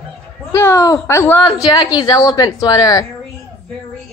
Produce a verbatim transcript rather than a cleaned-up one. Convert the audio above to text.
No, I love Jackie's elephant sweater. Very, very.